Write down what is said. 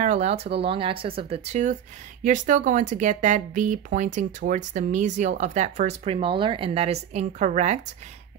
Parallel to the long axis of the tooth, you're still going to get that V pointing towards the mesial of that first premolar, and that is incorrect.